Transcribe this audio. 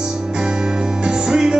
Freedom.